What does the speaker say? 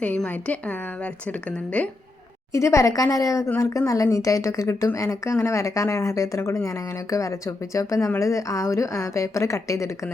Same ആയിട്ട് വരച്ചെടുക്കുന്നുണ്ട്. ഇത് വരക്കാൻ അറിയാവുന്നവർക്ക് നല്ല നീറ്റായിട്ടൊക്കെ കിട്ടും. എനിക്ക് അങ്ങനെ വരക്കാൻ അറിയാത്തതിനെ കൂടെ ഞാൻ അങ്ങനെയൊക്കെ വരച്ചൊപ്പിച്ചു. അപ്പോൾ നമ്മൾ ആ ഒരു പേപ്പർ കട്ട് ചെയ്തെടുക്കുന്നുണ്ട്.